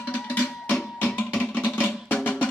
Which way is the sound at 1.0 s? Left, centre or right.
Left.